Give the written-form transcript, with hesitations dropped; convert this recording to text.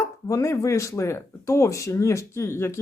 Вони вийшли товщі, ніж ті, які